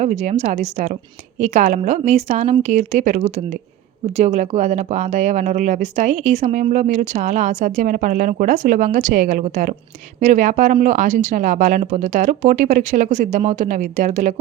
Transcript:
విజయం సాధిస్తారు. ఈ కాలంలో మీ స్థానం, కీర్తి పెరుగుతుంది. ఉద్యోగులకు అదనపు ఆదాయ వనరులు లభిస్తాయి. ఈ సమయంలో మీరు చాలా అసాధ్యమైన పనులను కూడా సులభంగా చేయగలుగుతారు. మీరు వ్యాపారంలో ఆశించిన లాభాలను పొందుతారు. పోటీ పరీక్షలకు సిద్ధమవుతున్న విద్యార్థులకు.